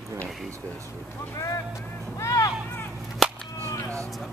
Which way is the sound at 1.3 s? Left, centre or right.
Left.